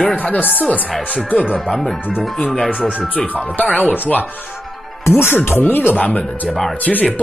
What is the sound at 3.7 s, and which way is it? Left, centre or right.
Speech, left.